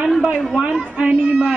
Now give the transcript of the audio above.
By one animal.